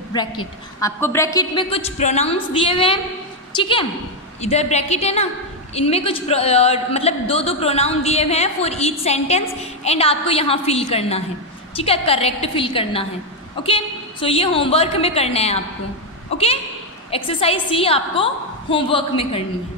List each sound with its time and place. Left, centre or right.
0.1 s a man's voice: centre